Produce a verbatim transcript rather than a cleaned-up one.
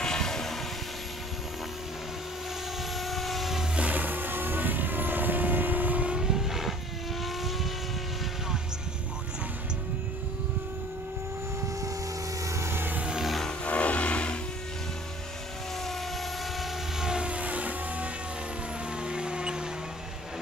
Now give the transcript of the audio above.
neunzig Prozent.